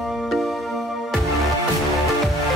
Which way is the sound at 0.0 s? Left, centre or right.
Centre.